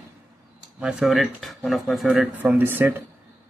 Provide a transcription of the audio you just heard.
My favorite, one of my favorite from this set.